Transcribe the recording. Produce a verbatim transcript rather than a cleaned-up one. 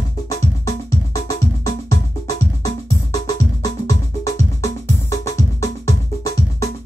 (no speech)